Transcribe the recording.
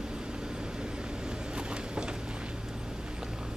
(no speech)